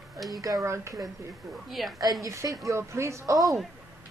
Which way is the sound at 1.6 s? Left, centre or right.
Centre.